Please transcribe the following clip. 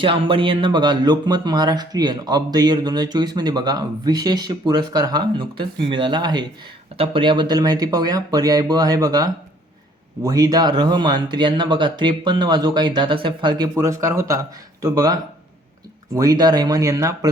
अंबानी यांना बघा Lokmat Maharashtrian of the year 2024मध्ये बघा विशेष पुरस्कार हा नुकताच मिळाला आहे. आता पर्यायाबद्दल माहिती पाहूया. पर्याय ब आहे बघा वहिदा रहमान. तर यांना बघा 53वा जो काही दादासाहेब फाळके पुरस्कार होता तो बघा वहिदा रहमान यांना.